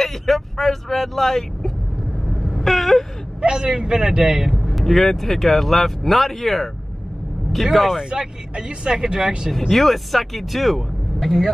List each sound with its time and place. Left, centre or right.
0.0 s speech: centre
2.2 s vehicle: centre
3.3 s speech: right
4.3 s speech: centre
4.8 s speech: centre
7.7 s speech: centre
8.1 s speech: right
9.5 s speech: centre